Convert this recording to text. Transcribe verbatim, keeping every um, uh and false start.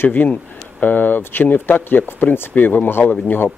Що він е, вчинив так, як в принципі вимагала від нього.